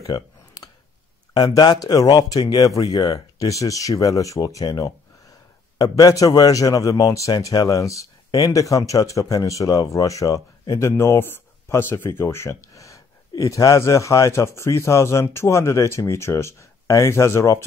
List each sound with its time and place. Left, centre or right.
0.0 s a sound: left
1.8 s speech: left
4.6 s a man's voice: left